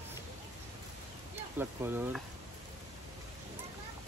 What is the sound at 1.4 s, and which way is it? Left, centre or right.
Speech, centre.